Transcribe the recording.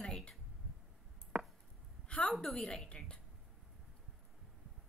How do we write it?